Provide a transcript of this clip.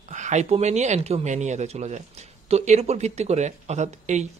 হাইপোম্যানিয়া and কেউ ম্যানিয়াতে চলে যায়। তো এর উপর ভিত্তি করে, অর্থাৎ এই